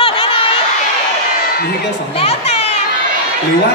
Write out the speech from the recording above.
ได้ไหม มีให้เลือกสองแบบ แล้วแต่ หรือว่า